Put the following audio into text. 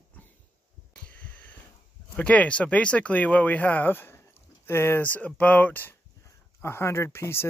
Okay, so basically what we have is about 100 pieces.